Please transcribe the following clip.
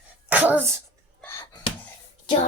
Kız.